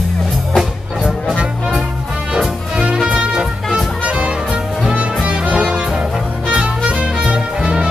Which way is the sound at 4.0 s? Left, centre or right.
Right.